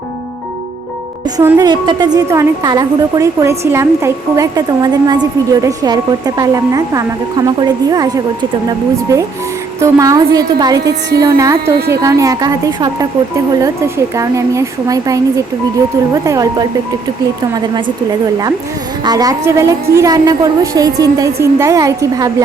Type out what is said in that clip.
সন্ধ্যের ইফতারটা যেহেতু অনেক তাড়াহুড়ো করেই করেছিলাম, তাই খুব একটা তোমাদের মাঝে ভিডিওটা শেয়ার করতে পারলাম না, তো আমাকে ক্ষমা করে দিও, আশা করছি তোমরা বুঝবে। তো মাও যেহেতু বাড়িতে ছিল না, তো সে কারণে একা হাতেই সবটা করতে হলো, তো সে কারণে আমি আর সময় পাইনি যে একটু ভিডিও তুলবো, তাই অল্প অল্প একটু একটু ক্লিপ তোমাদের মাঝে তুলে ধরলাম। আর রাত্রেবেলা কী রান্না করব সেই চিন্তায় চিন্তায় আর কি ভাবলাম।